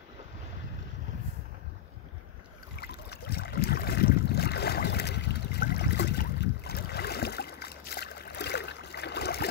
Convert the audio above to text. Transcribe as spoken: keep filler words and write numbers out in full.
(no speech)